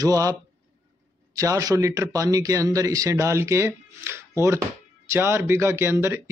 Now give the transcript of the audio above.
जो आप 400 लीटर पानी के अंदर इसे डाल के और 4 बीघा के अंदर।